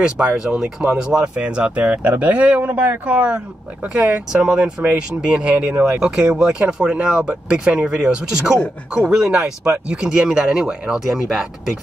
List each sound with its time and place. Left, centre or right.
0.0 s speech: right
5.9 s speech: centre